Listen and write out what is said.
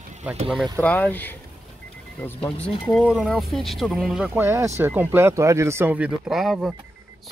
Na quilometragem. Os bancos em couro, né? O Fit todo mundo já conhece, é completo, a direção, vidro trava.